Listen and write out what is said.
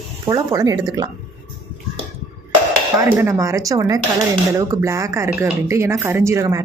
பொல பொலன்னு எடுத்துக்கலாம். பாருங்கள், நம்ம அரைச்ச உடனே கலர் எந்த அளவுக்கு பிளாக்காக இருக்குது அப்படின்ட்டு. ஏன்னா கருஞ்சீரகம் ஆட்.